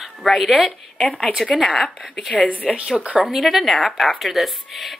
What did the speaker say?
Write it, and I took a nap because your girl needed a nap after this.